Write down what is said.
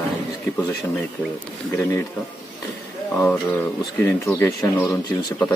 जिसकी पोजीशन में एक ग्रेनेड था और उसकी इंट्रोगेशन और उन चीज़ों से पता।